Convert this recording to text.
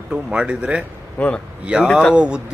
ಮಾಡಿದ್ರೆ ನೋಡೋಣ. ಯಾವ.